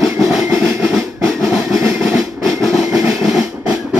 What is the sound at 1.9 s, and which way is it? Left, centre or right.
Train, centre.